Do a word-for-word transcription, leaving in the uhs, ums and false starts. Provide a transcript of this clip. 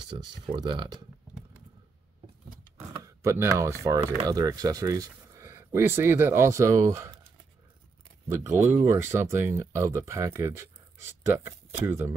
For that. But now, as far as the other accessories, we see that also the glue or something of the package stuck to the